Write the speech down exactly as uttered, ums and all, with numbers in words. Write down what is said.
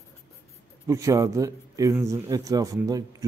Bu kağıdı evinizin etrafında